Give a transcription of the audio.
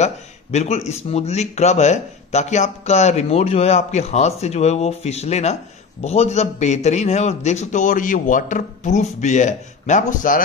बिल्कुल smoothly curve है, ताकि आपका रिमोट जो है आपके हाथ से जो है वो फिसले ना, बहुत ज़्यादा बेहतरीन है। और देख सकते हो, और ये वाटर प्रूफ भी है। मैं आपको सारा